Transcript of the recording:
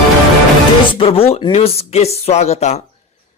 ತೇಜ್ ಪ್ರಭು ನ್ಯೂಸ್ಗೆ ಸ್ವಾಗತ.